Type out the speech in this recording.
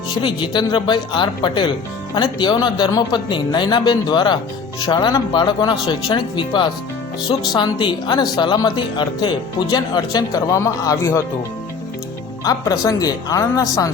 Shri જીતેન્દ્રભાઈ R Patel અને તેઓના ધર્મપત્ની નયનાબેન દ્વારા શાળાના બાળકોના શૈક્ષણિક વિકાસ, સુખ શાંતિ અને સલામતી અર્થે પૂજન અર્ચન કરવામાં આવ્યું હતું. આ પ્રસંગે આણંદના સાંસદ.